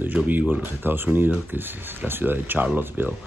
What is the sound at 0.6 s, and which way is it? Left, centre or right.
Speech, right.